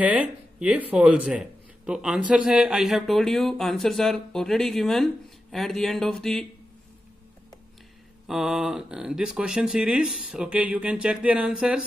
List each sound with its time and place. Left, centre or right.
0.0 s speech: centre
8.3 s speech: centre